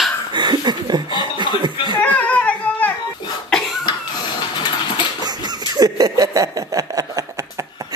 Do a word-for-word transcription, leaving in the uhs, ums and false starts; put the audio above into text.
Oh my god. I gotta go back.